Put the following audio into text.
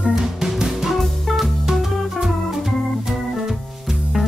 (no speech)